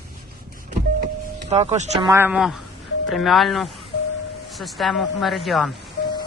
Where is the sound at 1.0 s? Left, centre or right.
Right.